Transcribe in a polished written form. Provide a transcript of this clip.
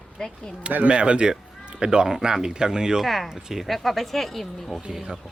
ได้กิน แม่เพิ่นจะไปดองน้ำอีกเทื่อนึงอยู่ ค่ะ โอเคครับ แล้วก็ไปแช่อิ่มอีก โอเคครับผม